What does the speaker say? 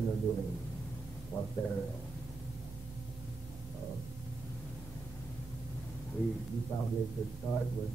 Are doing, what they're we probably should start with.